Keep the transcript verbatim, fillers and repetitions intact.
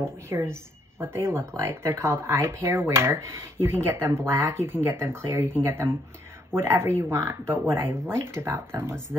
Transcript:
Here's what they look like. They're called iPair Wear. You can get them black, you can get them clear, you can get them whatever you want. But what I liked about them was this.